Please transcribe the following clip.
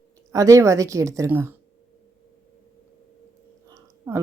அதையும் வதக்கி எடுத்துருங்க.